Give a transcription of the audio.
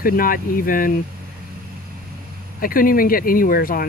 I couldn't even get anywheres on